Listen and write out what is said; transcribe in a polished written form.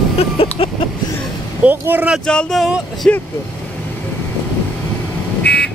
O korna çaldı, o şey yaptı.